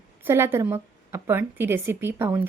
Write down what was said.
चला तर मग आपण ती रेसिपी पाहून.